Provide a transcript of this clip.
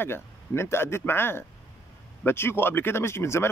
ان انت اديت معاه. باتشيكو قبل كده مشي من الزمالك.